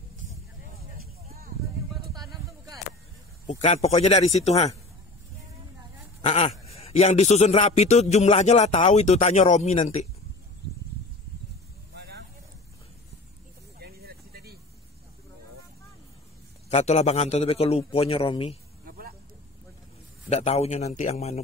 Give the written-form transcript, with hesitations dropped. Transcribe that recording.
Bukan, pokoknya dari situ, ha. Yang disusun rapi itu jumlahnya lah tahu itu, tanya Romi nanti. Katolah Bang Anton, tapi kalau luponyo Romi. Dak taunyo nanti yang mano.